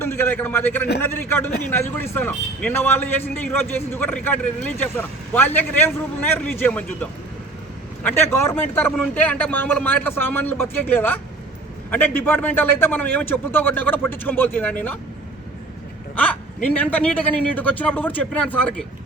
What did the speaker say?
ఉంది కదా ఇక్కడ మా దగ్గర నిన్నది రికార్డు ఉంది, నేను అది కూడా ఇస్తాను. నిన్న వాళ్ళు చేసింది ఈ రోజు చేసింది కూడా రికార్డు రిలీజ్ చేస్తాను. వాళ్ళ దగ్గర ఏం ప్రూఫ్ ఉన్నాయో రిలీజ్ చేయమని చూద్దాం. అంటే గవర్నమెంట్ తరపున ఉంటే అంటే మామూలు మా ఇట్లా సామాన్లు బతికేయట్లేదా? అంటే డిపార్ట్మెంట్ వాళ్ళు అయితే మనం ఏమి చెప్పులతో కొట్టినా కూడా పట్టించుకోబోతుందా? నేను నిన్న ఎంత నీట్గా నేను నీటికి వచ్చినప్పుడు కూడా చెప్పినాను సార్కి.